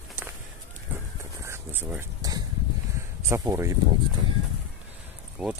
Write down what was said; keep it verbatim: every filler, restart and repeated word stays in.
Как их называют? Сапура японская. Вот.